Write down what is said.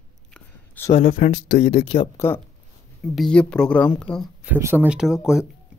So hello friends, तो ये देखिए आपका बीए प्रोग्राम का फिफ्थ सेमेस्टर का।